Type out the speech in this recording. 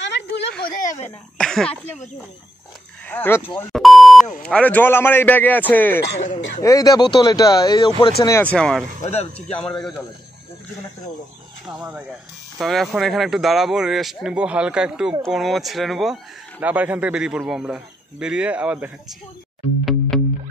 আমার ধুলো বোঝা যাবে না, কাটলে বোঝা যাবে। এবার আরে জল আমার এই ব্যাগে আছে, এই দে বোতল, এটা এই উপরে চেনে আছে আমার। আমার ব্যাগেও জল আছে। আমার ব্যাগে। তো আমরা এখন এখানে একটু দাঁড়াবো, রেস্ট নিবো, হালকা একটু কোমর ছেড়ে নেবো, আবার এখান থেকে বেরিয়ে পড়বো আমরা। বেরিয়ে আবার দেখাচ্ছি।